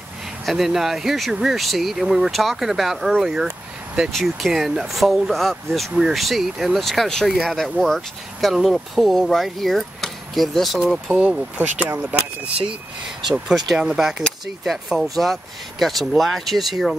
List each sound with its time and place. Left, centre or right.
0.5 s speech: centre
11.1 s speech: right
13.5 s speech: centre